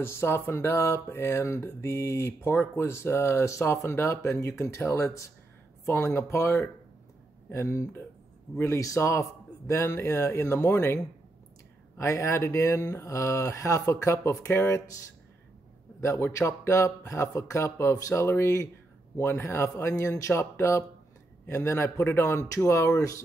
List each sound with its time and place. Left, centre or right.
0.0 s speech: left
12.0 s speech: left
16.0 s speech: left